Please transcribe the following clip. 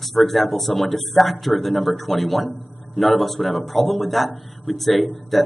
For example, someone to factor the number 21. None of us would have a problem with that. We'd say that